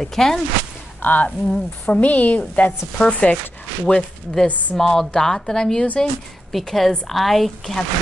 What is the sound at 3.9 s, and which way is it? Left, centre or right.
Speech, left.